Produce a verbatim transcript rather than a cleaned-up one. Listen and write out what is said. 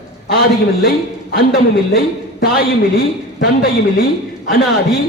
ஆதியும் இல்லை, அந்தமும் இல்லை, தாயும் இலி, தந்தையும் இலி, அனாதி.